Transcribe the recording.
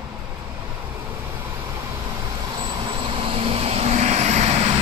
(no speech)